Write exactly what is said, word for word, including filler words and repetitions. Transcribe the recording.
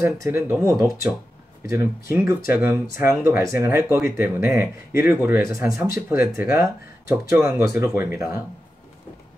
는 너무 높죠. 이제는 긴급자금 상황도 발생을 할 거기 때문에 이를 고려해서 한 삼십 퍼센트가 적정한 것으로 보입니다.